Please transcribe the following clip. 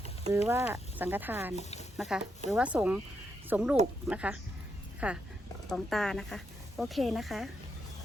หรือว่าสังฆทานนะคะ หรือว่าสงลูกนะคะ ค่ะ ของตานะคะ โอเคนะคะ